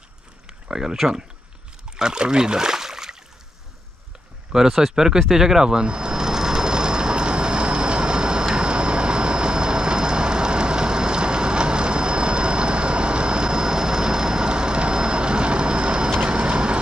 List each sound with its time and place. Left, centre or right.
0.7 s speech: centre
1.9 s a sound: centre
4.5 s speech: centre
5.9 s vehicle: right